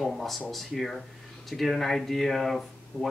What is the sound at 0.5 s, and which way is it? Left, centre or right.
Speech, centre.